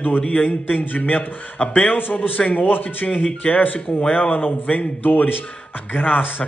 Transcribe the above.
Sabedoria, entendimento. A bênção do Senhor que te enriquece, com ela não vem dores. A graça